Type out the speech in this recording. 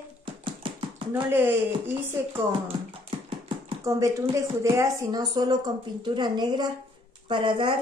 No le hice con betún de Judea, sino solo con pintura negra para dar.